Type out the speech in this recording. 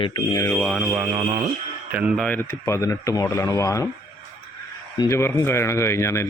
ഇങ്ങനെ ഒരു വാഹനം വാങ്ങാവുന്നതാണ്. 2018 മോഡലാണ് വാഹനം. 5 വർക്കും കാര്യങ്ങളൊക്കെ കഴിഞ്ഞാണ്.